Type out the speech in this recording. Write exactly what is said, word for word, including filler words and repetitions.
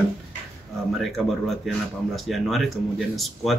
Uh, mereka baru latihan delapan belas Januari, kemudian squad.